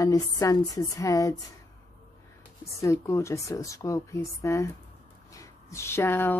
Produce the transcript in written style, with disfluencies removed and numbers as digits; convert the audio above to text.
And this Santa's head. It's a gorgeous little scroll piece there. The shell.